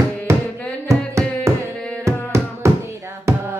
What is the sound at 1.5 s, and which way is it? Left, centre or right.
Carnatic music, right.